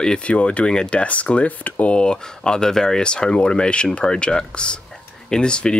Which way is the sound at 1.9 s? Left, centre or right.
Left.